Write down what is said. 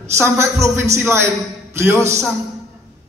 Sampai provinsi lain, beliau sang.